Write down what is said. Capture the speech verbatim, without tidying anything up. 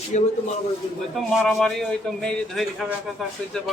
ওই তো মারামারি, ওই তো মেরে ধরে সব একাকার করেছে।